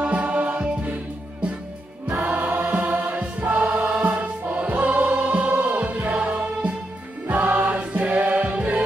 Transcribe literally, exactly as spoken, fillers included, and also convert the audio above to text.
Marsz, marsz, Polonia, nasz dzielny.